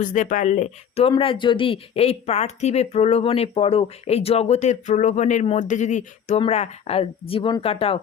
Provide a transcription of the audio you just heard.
বুঝতে পারলে। তোমরা যদি এই পার্থিবের প্রলোভনে পড়ো, এই জগতের প্রলোভনের মধ্যে যদি তোমরা জীবন কাটাও।